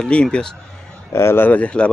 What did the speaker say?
Limpios. La